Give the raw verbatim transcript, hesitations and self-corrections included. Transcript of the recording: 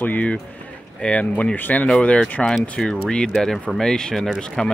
You. And when you're standing over there trying to read that information, they're just coming.